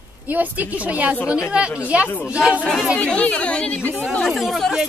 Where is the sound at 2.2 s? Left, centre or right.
Centre.